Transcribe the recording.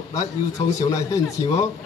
来由聪祥来献唱哦。